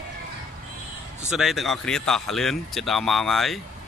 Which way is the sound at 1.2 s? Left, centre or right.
Centre.